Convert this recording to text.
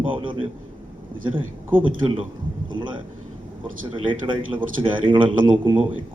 അവർ പറഞ്ഞു, ചേട്ടാ എക്കോ പറ്റുമല്ലോ, നമ്മളെ കുറച്ച് റിലേറ്റഡ് ആയിട്ടുള്ള കുറച്ച് കാര്യങ്ങളെല്ലാം നോക്കുമ്പോൾ.